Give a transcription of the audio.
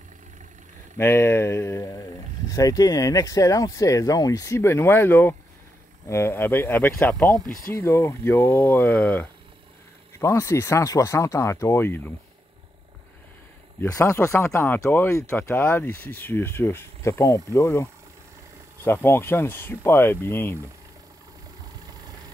Mais ça a été une excellente saison. Ici, Benoît, là, avec sa pompe ici, là, il y a, je pense que c'est 160 entailles, là. Il y a 160 entailles total ici sur cette pompe-là. Là. Ça fonctionne super bien, là.